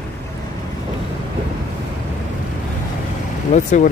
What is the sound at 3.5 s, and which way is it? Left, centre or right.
Speech, left.